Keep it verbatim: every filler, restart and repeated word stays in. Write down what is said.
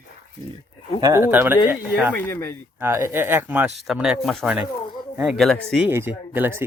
হ্যাঁ, তার মানে হ্যাঁ, হ্যাঁ, এ- এ- এক মাস, তার মানে এক মাস হয় নাই। হ্যাঁ, গ্যালাক্সি, এই যে গ্যালাক্সি।